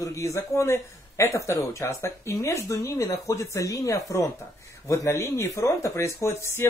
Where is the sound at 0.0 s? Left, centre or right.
Left.